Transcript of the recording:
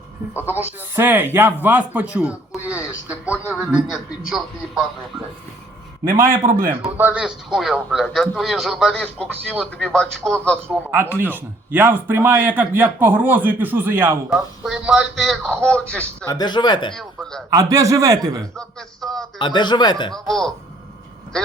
Потому що я Все, я вас почув. Охуеешь, ты понял или нет? Ты черт ебаный, блядь. Немає проблем. Журналіст хуєв, блядь. Я твою журналістку ксиву тобі в очко засуну. Отлично. Я сприймаю як погрозу і пишу заяву. Та сприймай ти як хочеш це. А де живете? Дебіл, блядь. А де живете ви? Записати. А де живете? Завод.